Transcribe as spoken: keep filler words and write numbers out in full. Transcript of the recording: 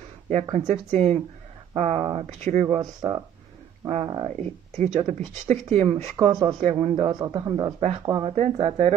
Яг концепцийн бичвэрийг бол тэгж одоо бичдэг тийм школ бол яг үүндээ бол одоохондоо бол байхгүй байгаа, тийм. За, зарим.